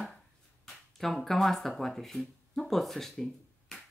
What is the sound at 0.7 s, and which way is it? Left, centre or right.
Speech, centre.